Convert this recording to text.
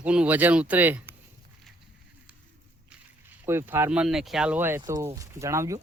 વજન ઉતરે, કોઈ ફાર્મરને ખ્યાલ હોય તો જણાવજો.